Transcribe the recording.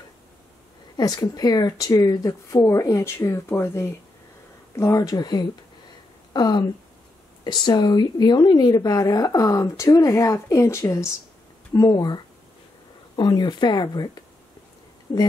as compared to the 4-inch hoop or the larger hoop. So you only need about 2.5 inches more on your fabric than